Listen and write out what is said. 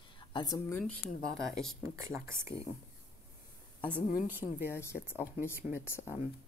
Also München war da echt ein Klacks gegen. Also München wäre ich jetzt auch nicht mit.